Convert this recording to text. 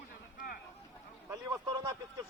Та ліва сторона підскажи.